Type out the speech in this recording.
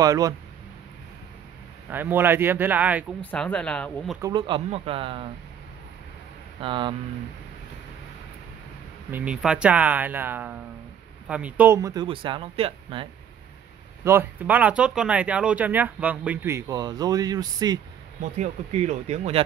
Vời luôn. Đấy, mùa này thì em thấy là ai cũng sáng dậy là uống một cốc nước ấm hoặc là mình pha trà hay là pha mì tôm cái thứ buổi sáng nó tiện. Đấy. Rồi, thì bác nào chốt con này thì alo cho em nhé. Vâng, bình thủy của Zojirushi, một thương hiệu cực kỳ nổi tiếng của Nhật.